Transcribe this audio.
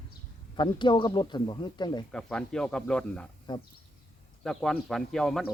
ฝันเกี่ยวกับรถซั่นบ่เฮ้ยจังได กับฝันเกี่ยวกับรถน่ะ ครับ แต่ก่อนฝันเกี่ยวมัน